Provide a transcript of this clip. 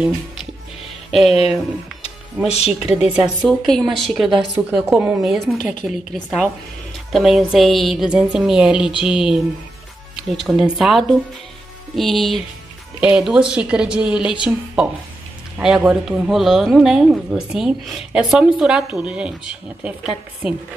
Uma xícara desse açúcar e uma xícara do açúcar comum mesmo, que é aquele cristal. Também usei 200 ml de leite condensado e 2 xícaras de leite em pó. Aí agora eu tô enrolando, né, os docinhos. É só misturar tudo, gente, até ficar assim.